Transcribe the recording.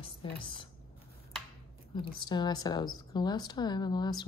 This little stone. I said I was gonna last time on the last one.